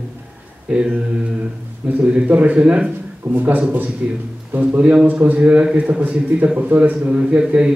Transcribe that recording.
nuestro director regional como caso positivo. Entonces podríamos considerar que esta pacientita, por toda la sintomatología que hay.